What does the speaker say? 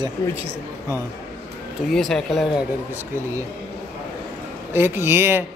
हाँ, तो ये साइकिल है राइडर किसके लिए। एक ये है।